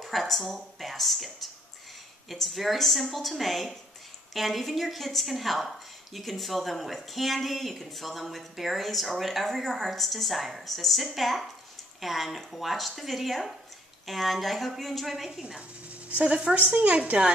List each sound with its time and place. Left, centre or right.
0.0 s speech: centre
16.2 s a woman's voice: right